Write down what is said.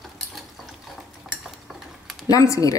Lumps नहीं।